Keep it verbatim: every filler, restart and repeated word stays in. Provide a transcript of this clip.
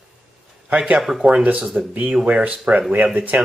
Hi Capricorn, this is the Beware spread. We have the Ten